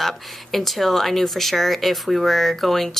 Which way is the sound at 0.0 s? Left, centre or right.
Centre.